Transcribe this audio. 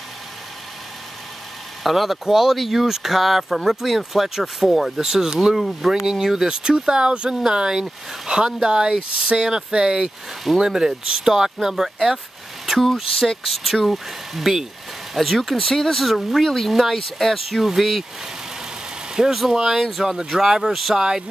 Another quality used car from Ripley and Fletcher Ford. This is Lou bringing you this 2009 Hyundai Santa Fe Limited, stock number F262B. As you can see, this is a really nice SUV. Here's the lines on the driver's side.